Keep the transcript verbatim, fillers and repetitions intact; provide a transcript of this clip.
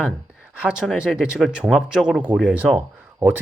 하천에서의 대책을 종합적으로 고려해서 어떻게